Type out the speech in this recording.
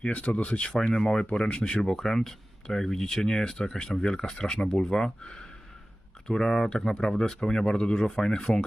Jest to dosyć fajny, mały, poręczny śrubokręt. Tak jak widzicie, nie jest to jakaś tam wielka, straszna bulwa, która tak naprawdę spełnia bardzo dużo fajnych funkcji.